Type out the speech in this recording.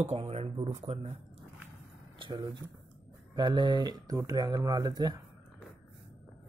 Congruent proof करना है। चलो जी, पहले दो ट्रायंगल बना लेते हैं।